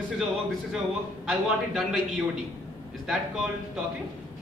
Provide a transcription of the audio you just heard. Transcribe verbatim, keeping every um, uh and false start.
This is your work, this is your work. I want it done by E O D. Is that called talking?